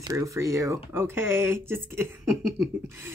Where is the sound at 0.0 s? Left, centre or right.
Centre.